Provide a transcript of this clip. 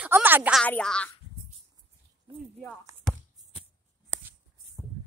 Oh my god, y'all. Who's y'all?